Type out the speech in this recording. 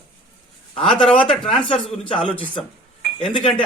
ఆ తర్వాత ట్రాన్స్ఫర్స్ గురించి ఆలోచిస్తాం. ఎందుకంటే